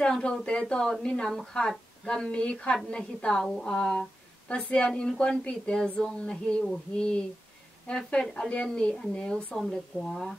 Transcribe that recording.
Siangthote tawh minam khat, gammi khat na hi ta uh a, Pasian innkuanpihte zong na hi uh hi. Efesa a lian 2 a neu 19.